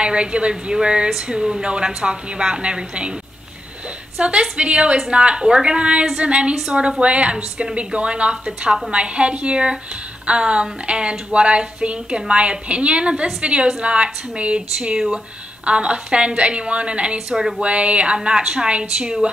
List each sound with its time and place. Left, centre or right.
0.0 s speech: right
1.1 s a sound: centre
1.6 s speech: right
4.2 s speech: right
6.5 s a sound: centre
7.0 s speech: right
15.6 s speech: right